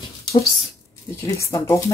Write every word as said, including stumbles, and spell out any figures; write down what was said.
Ups, ich krieg's dann doch nicht.